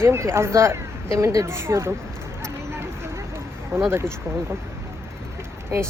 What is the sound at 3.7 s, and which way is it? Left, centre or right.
Speech, right.